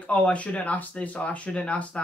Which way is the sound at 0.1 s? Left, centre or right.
Left.